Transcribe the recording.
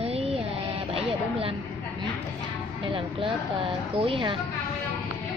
7 giờ 45. Đây là một lớp cuối ha.